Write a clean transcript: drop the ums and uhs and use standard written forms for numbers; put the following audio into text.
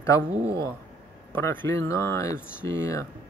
Того проклинают все.